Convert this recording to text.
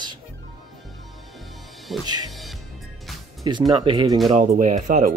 Which is not behaving at all the way I thought it